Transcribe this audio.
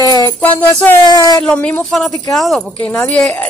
Cuando eso es los mismos fanaticados, porque nadie,